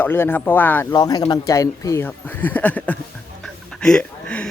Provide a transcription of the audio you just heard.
าะเลือดนะครับ เพราะว่าร้องให้กำลังใจพี่ครับ